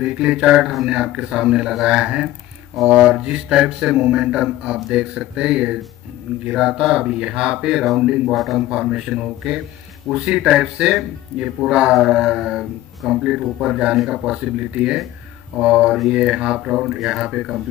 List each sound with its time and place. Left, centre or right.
0.0 s speech: centre
0.6 s speech: centre
0.8 s speech: centre
8.3 s speech: centre
8.5 s speech: centre
16.8 s speech: centre